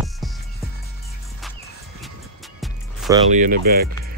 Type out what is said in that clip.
Finally in the back.